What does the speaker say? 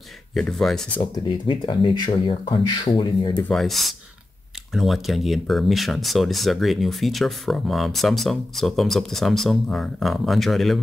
your device is up to date with, and make sure you're controlling your device and what can gain permission. So this is a great new feature from Samsung. So thumbs up to Samsung or Android 11.